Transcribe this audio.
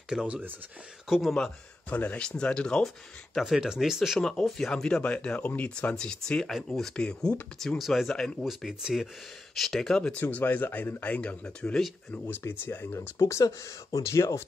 Genauso ist es. Gucken wir mal von der rechten Seite drauf. Da fällt das nächste schon mal auf. Wir haben wieder bei der Omni 20C ein USB-Hub beziehungsweise ein USB-C-Stecker beziehungsweise einen Eingang natürlich, eine USB-C-Eingangsbuchse. Und hier auf